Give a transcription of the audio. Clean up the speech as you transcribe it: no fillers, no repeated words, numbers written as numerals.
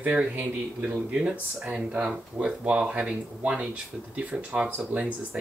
Very handy little units, and worthwhile having one each for the different types of lenses that